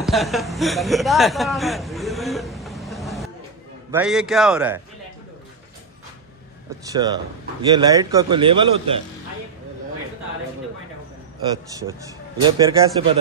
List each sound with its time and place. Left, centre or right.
0.0 s a sound: centre
3.9 s a man's voice: centre
6.9 s a man's voice: centre
11.4 s a man's voice: centre